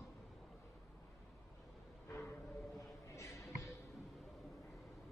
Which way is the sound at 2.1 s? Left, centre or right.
Left.